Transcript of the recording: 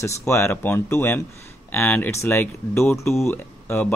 Square upon 2m, and it's like dou 2